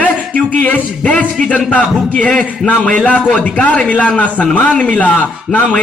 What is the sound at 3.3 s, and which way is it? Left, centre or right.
Speech, left.